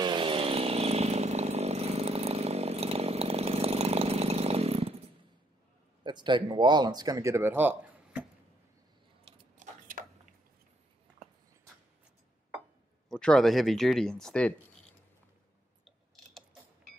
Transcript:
That's taking a while and it's going to get a bit hot. We'll try the heavy duty instead.